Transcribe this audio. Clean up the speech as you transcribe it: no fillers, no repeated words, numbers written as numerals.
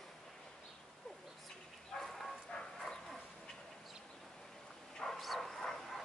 Hello, sweetie. Hello, sweetie.